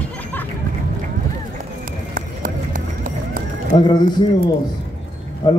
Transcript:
Agradecemos.